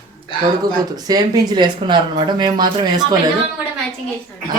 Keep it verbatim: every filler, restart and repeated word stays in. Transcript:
కొడుకు కూతురు సేమ్ పించులు వేసుకున్నారనమాట. మేము మాత్రం వేసుకోలేదు. కూడా మ్యాచింగ్ చేసినాడు.